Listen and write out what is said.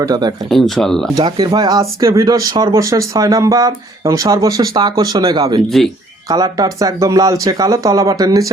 ওইটা দেখাই। ইনশাল্লাহ। জাকির ভাই, আজকে ভিডিওর সর্বশেষ 6 নাম্বার এবং সর্বশেষ আকর্ষণে গাবে। জি। কালারটা হচ্ছে একদম লালচে কালো, তলাবাটের নিচে।